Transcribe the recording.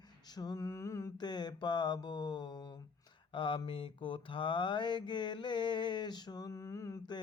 শুনতে পাবো? আমি কোথায় গেলে শুনতে।